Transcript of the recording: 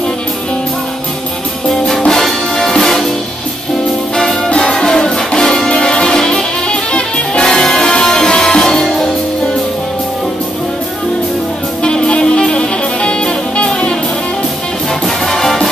(no speech)